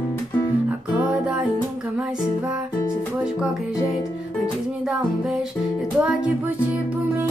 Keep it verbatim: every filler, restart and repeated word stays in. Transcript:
Acorda e nunca mais se vá. Se for de qualquer jeito, antes me dá um beijo. Eu tô aqui por ti, por mim.